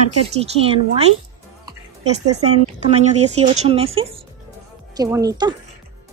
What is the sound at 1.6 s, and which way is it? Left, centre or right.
Music, centre.